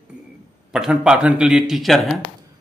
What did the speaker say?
पठन पाठन के लिए टीचर हैं।